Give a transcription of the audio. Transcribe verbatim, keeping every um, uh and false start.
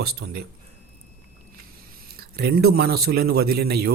వస్తుంది. రెండు మనసులను వదిలిన.